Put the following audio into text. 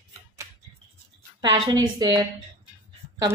Passion is there.